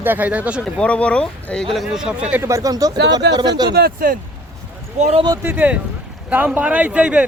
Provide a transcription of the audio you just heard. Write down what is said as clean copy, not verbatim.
দেখাই দেখ দর্শক, বড় বড় এইগুলো কিন্তু সব একটু বার করেন তো, একটু বার করেন। পরবর্তীতে দাম বাড়াই চাইবে।